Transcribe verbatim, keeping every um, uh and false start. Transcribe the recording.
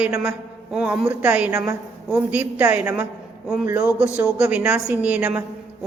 நம. ஓம் அமிர்தாய நம. ஓம் தீப்தாய நம. ஓம் லோக சோக விநாசின்யே நம.